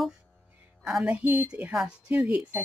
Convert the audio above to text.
And the heat, it has two heat